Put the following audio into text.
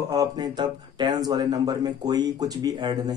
आपने तब टेंस वाले नंबर में कोई कुछ भी ऐड नहीं।